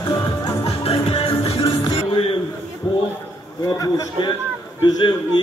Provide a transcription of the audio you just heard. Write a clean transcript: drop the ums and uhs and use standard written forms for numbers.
По хлопушке, бежим вниз.